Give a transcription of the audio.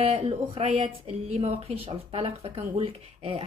الاخريات اللي ما واقفينش على الطلاق فكنقول لك.